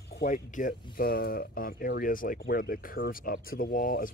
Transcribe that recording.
quite get the areas like where the curves up to the wall as